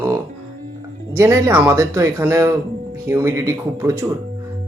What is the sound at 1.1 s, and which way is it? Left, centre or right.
Speech, centre.